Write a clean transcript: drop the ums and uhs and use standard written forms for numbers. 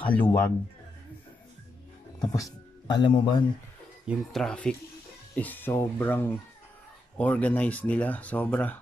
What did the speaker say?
Napakaluwag. Tapos, alam mo ba, yung traffic is sobrang organized nila. Sobra.